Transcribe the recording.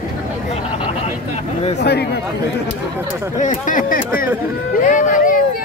Eso.